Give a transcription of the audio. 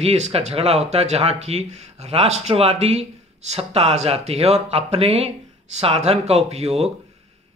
भी इसका झगड़ा होता है, जहां की राष्ट्रवादी सत्ता आ जाती है और अपने साधन का उपयोग।